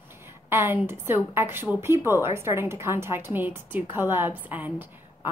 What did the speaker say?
And so actual people are starting to contact me to do collabs and